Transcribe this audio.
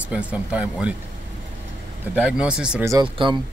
Spend some time on it. The diagnosis result come.